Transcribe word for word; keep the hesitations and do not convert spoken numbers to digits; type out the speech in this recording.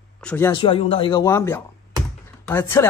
首先需要用到一个温表来测量。